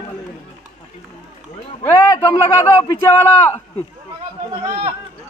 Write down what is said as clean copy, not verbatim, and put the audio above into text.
ए दम लगा दो पीछे वाला।